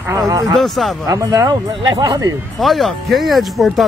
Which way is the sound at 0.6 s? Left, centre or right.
Centre.